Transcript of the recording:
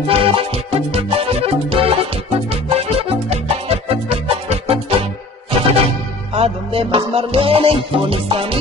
¿A dónde vas, Marlene? Con esa